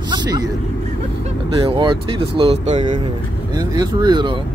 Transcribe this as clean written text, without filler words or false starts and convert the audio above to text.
Shit. That damn RT the slowest thing in here. It's real though.